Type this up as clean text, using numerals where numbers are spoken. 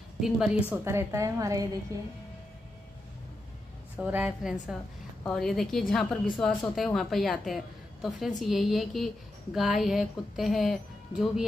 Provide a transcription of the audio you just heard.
दिन भर ये सोता रहता है हमारा, ये देखिए सो रहा है फ्रेंड्स। और ये देखिए जहाँ पर विश्वास होता है वहाँ पर ही आते हैं। तो फ्रेंड्स यही है कि गाय है, कुत्ते हैं, जो भी।